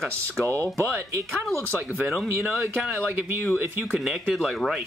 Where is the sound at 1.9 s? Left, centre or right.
Centre.